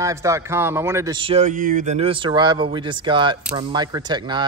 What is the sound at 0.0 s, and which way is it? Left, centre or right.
Speech, centre.